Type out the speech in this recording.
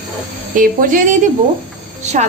এই পর্যায়ে দিয়ে দেব স্বাদ।